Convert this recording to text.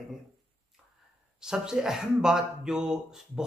सबसे अहम बात जो।